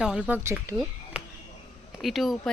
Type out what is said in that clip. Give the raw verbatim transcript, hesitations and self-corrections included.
తమలపాకు చెట్టు ఇటు.